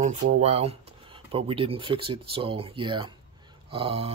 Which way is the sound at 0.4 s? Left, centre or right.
Right.